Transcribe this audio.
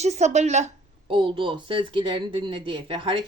Sabırlı olduğu, sezgilerini dinlediği ve hareket